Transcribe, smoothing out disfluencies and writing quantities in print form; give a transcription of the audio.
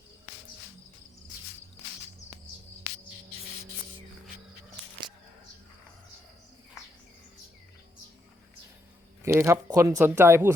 โอเคครับ คนสนใจผู้